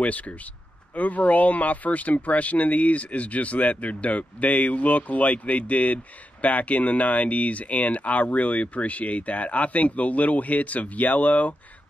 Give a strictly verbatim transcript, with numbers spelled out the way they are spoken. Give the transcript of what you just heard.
Whiskers. Overall, my first impression of these is just that they're dope. They look like they did back in the nineties, and I really appreciate that. I think the little hits of yellow